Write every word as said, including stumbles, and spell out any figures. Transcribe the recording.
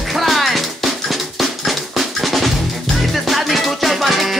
Crime. It is time to.